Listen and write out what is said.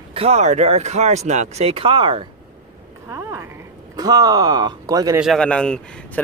Car, there are cars na. Say car. Car. Car. Kuan kani siya kanang sa.